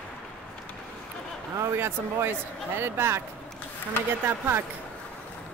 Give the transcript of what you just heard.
Oh, we got some boys headed back. Coming to get that puck.